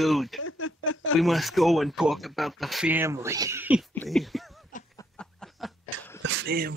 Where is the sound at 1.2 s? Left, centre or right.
Centre.